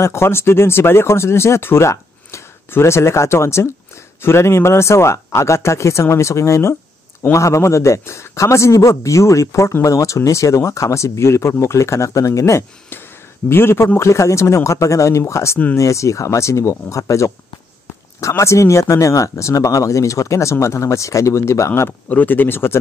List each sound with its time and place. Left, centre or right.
0.0 s speech: left
2.3 s a sound: left
2.7 s speech: left
12.9 s a sound: left
13.9 s speech: left
15.7 s speech: left
18.3 s speech: left
22.1 s speech: left